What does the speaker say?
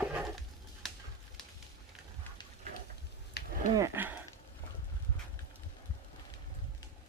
เนี่ย